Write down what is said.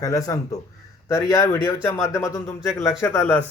टाकायला सांगतो. तर या व्हिडिओच्या माध्यमातून तुमच्या एक लक्षात आलं.